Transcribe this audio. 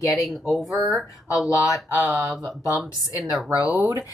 Getting over a lot of bumps in the road.